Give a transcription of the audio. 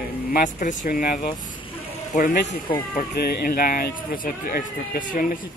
Más presionados por México, porque en la expropiación